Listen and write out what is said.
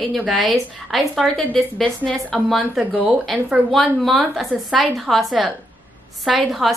Inyo guys, I started this business a month ago and for 1 month as a side hustle.